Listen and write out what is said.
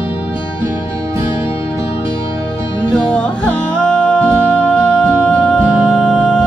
No.